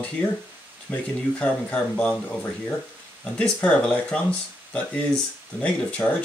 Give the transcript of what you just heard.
Here to make a new carbon-carbon bond over here. And this pair of electrons, that is the negative charge.